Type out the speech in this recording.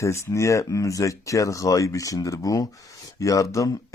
Tesniye müzekker gaib içindir bu. Yardım.